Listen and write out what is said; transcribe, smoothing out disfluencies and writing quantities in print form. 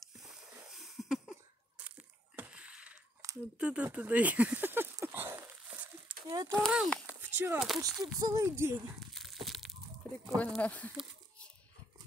Вот это ты даешь. Я это рыл вчера почти целый день. Прикольно.